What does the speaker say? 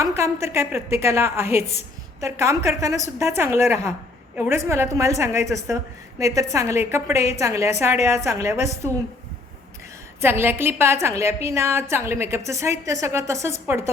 काम काम तर काय प्रत्येकाला आहेच, तर काम करतानासुद्धा चांगलं राहा, एवढंच मला तुम्हाला सांगायचं असतं. नाहीतर चांगले कपडे, चांगल्या साड्या, चांगल्या वस्तू, चांगल्या क्लिपा, चांगल्या पिना, चांगले मेकअपचं साहित्य सगळं तसंच पडतं.